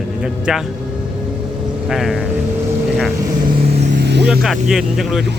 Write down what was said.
นี่นะจ๊ะ นี่ฮะ อุ้ยอากาศเย็นจังเลยทุก